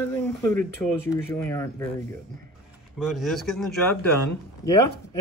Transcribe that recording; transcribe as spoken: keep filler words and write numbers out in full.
The included tools usually aren't very good. But it is getting the job done. Yeah.